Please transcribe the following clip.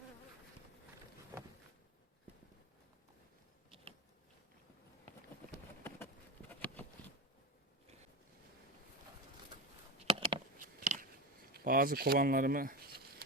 Bazı kovanlarımı